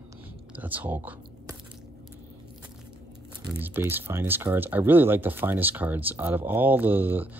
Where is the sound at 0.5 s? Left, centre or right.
Centre.